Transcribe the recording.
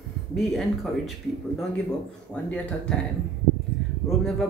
Be encouraged, people. Don't give up. One day at a time. Rome never